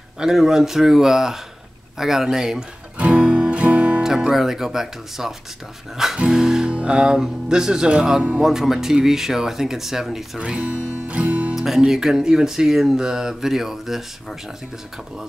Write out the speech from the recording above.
I'm going to run through I Got a Name. Temporarily go back to the soft stuff now. This is one from a TV show, I think in '73. And you can even see in the video of this version, I think there's a couple other.